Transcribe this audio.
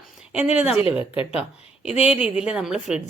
എന്നിട്ട് നമ്മൾ വെക്കട്ടോ. ഇതേ രീതിയിൽ നമ്മൾ ഫ്രിഡ്ജ്.